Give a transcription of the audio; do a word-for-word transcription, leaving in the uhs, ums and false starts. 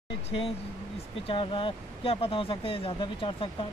छः इंच इस पे चढ़ रहा है, क्या पता हो सकता है ज़्यादा भी चढ़ सकता है।